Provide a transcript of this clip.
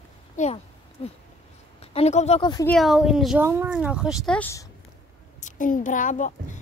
Ja. En er komt ook een video in de zomer, in augustus. In Brabant.